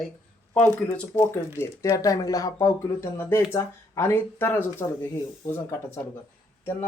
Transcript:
एक पाव किलोचं पॉकेट दे. त्या टायमिंगला हा पाव किलो त्यांना द्यायचा आणि तराजू चालू कर, हे वजन काटा चालू कर त्यांना.